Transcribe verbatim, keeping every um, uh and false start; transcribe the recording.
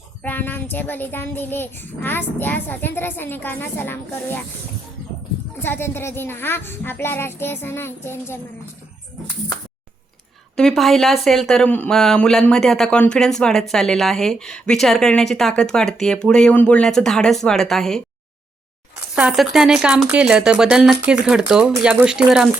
प्राणांचे बलिदान दिले. आज त्या स्वातंत्र्य सैनिकांना सलाम करूया. स्वातंत्र्य दिन हा आपला राष्ट्रीय सण आहे. जय हिंद, जय महाराष्ट्र. तुम्ही पाहिलं असेल तर म- मुलांमध्ये आता कॉन्फिडन्स वाढत चाललेला आहे, विचार करण्याची ताकद वाढतीये, पुढे येऊन बोलण्याचं धाडस वाढत आहे. सातत्याने काम केलं तर बदल नक्कीच घडतो, या गोष्टीवर आमचा.